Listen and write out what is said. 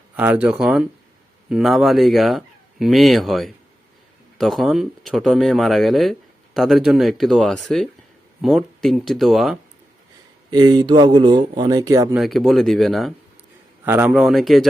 আর যখন নাবালিকা মেয়ে হয় তখন ছোট মেয়ে মারা গেলে তাদের জন্য একটি দোয়া আছে। মোট তিনটি দোয়া। এই দোয়াগুলো অনেকে আপনাকে বলে দিবে না, আর আমরা অনেকে।